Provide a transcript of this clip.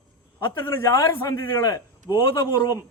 അത്തരത്തിലുള്ള ജാരസന്ധികളെ ബോധപൂർവം.